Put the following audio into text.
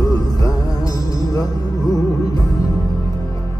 Than the moon.